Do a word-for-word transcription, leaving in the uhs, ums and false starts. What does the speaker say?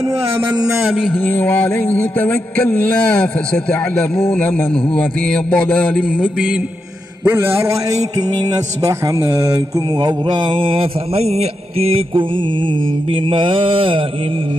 آمنا به وعليه توكلنا فستعلمون من هو في ضلال مبين. قل أرأيتم إن أصبح ماؤكم غورا فمن يأتيكم بماء.